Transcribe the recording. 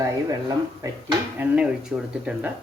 വെള്ളം പറ്റി എണ്ണ ഒഴിച്ചു കൊടുത്തിട്ടുണ്ട്.